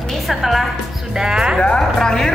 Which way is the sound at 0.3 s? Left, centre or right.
Centre.